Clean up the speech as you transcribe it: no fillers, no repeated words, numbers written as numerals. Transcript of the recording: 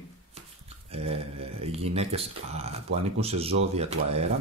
γυναίκες που ανήκουν σε ζώδια του αέρα.